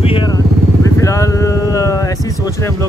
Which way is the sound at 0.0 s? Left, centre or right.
Centre.